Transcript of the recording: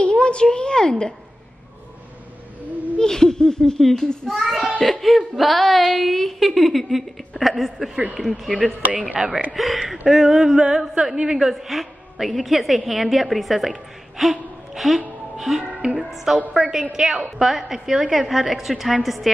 He wants your hand. Bye. That is the freaking cutest thing ever. I love that. Sultan even goes, heh. Like, he can't say hand yet, but he says like, heh, heh, heh. And it's so freaking cute. But I feel like I've had extra time to stare.